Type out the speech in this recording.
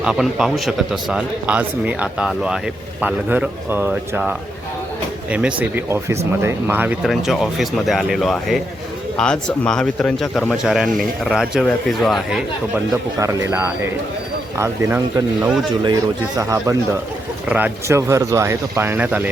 आपण पाहू शकत असाल, आज मी आता आलो आहे पालघर च्या MSEB ऑफिसमध्ये, महावितरणच्या ऑफिसमध्ये आलेलो आहे. आज महावितरणच्या कर्मचाऱ्यांनी राज्यव्यापी जो आहे तो बंद पुकारलेला आहे. आज दिनांक 9 जुलै रोजीचा हा बंद राज्यभर जो आहे तो पाळण्यात आलेला.